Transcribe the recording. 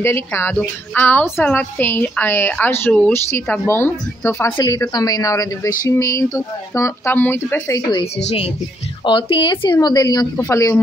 Delicado. A alça, ela tem ajuste, tá bom? Então facilita também na hora do vestimento. Então tá muito perfeito esse, gente. Ó, tem esse modelinho aqui que eu falei, o